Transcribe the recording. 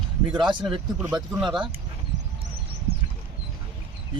మీకు రాసిన వ్యక్తి ఇప్పుడు బతికున్నారా? ఈ